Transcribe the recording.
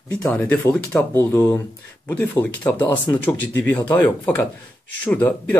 Bir tane defolu kitap buldum. Bu defolu kitapta aslında çok ciddi bir hata yok. Fakat şurada biraz